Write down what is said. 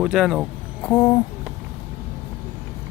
꽂아 놓고.